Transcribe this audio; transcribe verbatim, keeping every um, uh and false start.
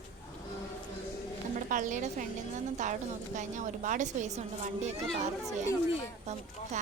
നമ്മുടെ പള്ളിയുടെ ഫ്രണ്ടിൽ നിന്ന് താഴോട്ട് നോക്കിക്കഴിഞ്ഞാൽ ഒരുപാട് സ്പേസ് ഉണ്ട് വണ്ടിയൊക്കെ പാർക്ക് ചെയ്യാൻ. അപ്പം.